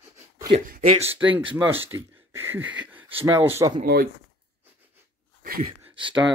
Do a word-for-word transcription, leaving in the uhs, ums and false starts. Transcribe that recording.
It stinks musty. Smells something like stale.